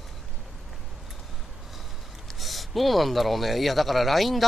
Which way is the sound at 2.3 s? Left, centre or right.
Centre.